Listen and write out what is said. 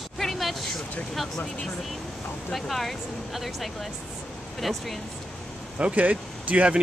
Pretty much helps me be seen by cars and other cyclists, pedestrians. Okay. Do you have any